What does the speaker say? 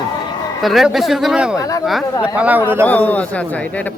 তার রেট বেশি হয়ে গেল না? হ্যাঁ? পালা। ও, আচ্ছা, এটা।